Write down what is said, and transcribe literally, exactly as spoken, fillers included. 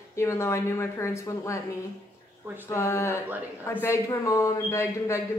even though I knew my parents wouldn't let me. Which they ended up letting us. I begged my mom and begged and begged and